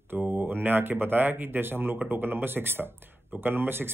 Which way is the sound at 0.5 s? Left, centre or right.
Right.